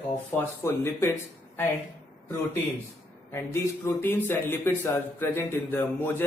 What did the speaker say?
Of phospholipids and proteins. And these proteins and lipids are present in the